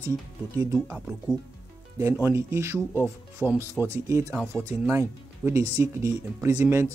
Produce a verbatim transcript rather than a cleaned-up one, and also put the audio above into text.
To take do aproko. Then on the issue of Forms forty-eight and forty-nine, wey dey seek the imprisonment.